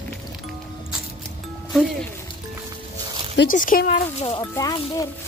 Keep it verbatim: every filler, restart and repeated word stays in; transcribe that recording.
We, we just came out of the abandoned.